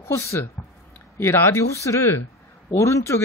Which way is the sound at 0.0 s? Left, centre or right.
Left.